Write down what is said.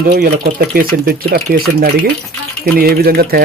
ఇలా కొత్త పేషెంట్ వచ్చి ఆ పేషెంట్ని అడిగి దీన్ని ఏ విధంగా తయారు.